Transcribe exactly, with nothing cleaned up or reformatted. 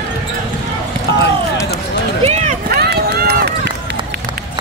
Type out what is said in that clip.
Yeah, Tyler!